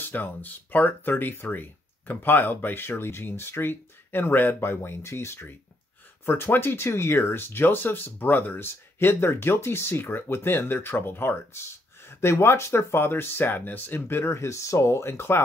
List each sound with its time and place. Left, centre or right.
0.0 s speech: left